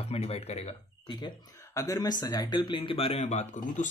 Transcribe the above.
में डिवाइड करेगा, ठीक है। अगर मैं सजाइटल प्लेन के बारे में बात करूं तो